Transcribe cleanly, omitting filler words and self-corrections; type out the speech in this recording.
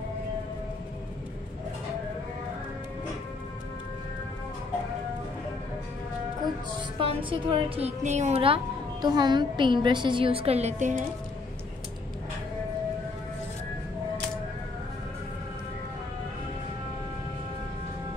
कुछ स्पंज से थोड़ा ठीक नहीं हो रहा तो हम paint brushes use कर लेते हैं।